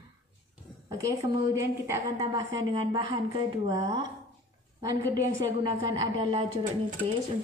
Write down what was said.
Oke, kemudian kita akan tambahkan dengan bahan kedua. Bahan kedua yang saya gunakan adalah jeruk nipis.